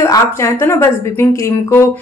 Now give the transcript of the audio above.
आप चाहें तो ना बस व्हिपिंग क्रीम को